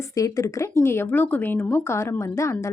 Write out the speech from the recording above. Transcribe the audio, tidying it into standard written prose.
சேர்த்துருக்கிறேன். நீங்கள் எவ்வளோக்கு வேணுமோ காரம் வந்து அந்த